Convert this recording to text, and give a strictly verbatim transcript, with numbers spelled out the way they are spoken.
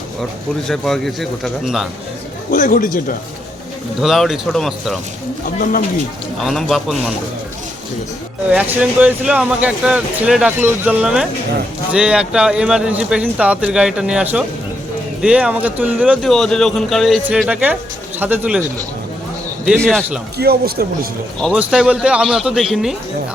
ওর পরিচয় পাওয়া গেছে কোথাকার? না। কোথায় ঘটেছে এটা? ধুলাউড়ি ছোট মস্তরাম। আপনার নাম কি? আমার নাম বাপন মণ্ডল। ঠিক আছে। অ্যাক্সিডেন্ট করেছিল, আমাকে একটা ছেলে ডাকলো উজ্জ্বল নামে, যে একটা এমার্জেন্সি পেশেন্ট, তাড়াতাড়ি গাড়িটা নিয়ে আসো। দিয়ে আমাকে তুলে দিল, দিয়ে ওদের ওখানকার এই ছেলেটাকে সাথে তুলে দিল, দিয়ে নিয়ে আসলাম। কি অবস্থায় পড়েছিল? অবস্থায় বলতে আমি অত দেখিনি।